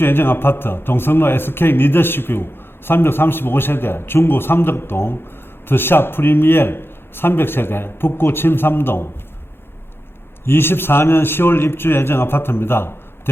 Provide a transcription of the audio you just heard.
예정 아파트 동성로 SK 리더십뷰 335세대 중구 삼덕동 더샵 프리미엘 300세대 북구 침산동 24년 10월 입주 예정 아파트입니다.